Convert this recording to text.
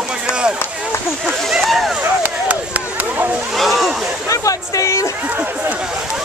Oh my God. Good one, Steve.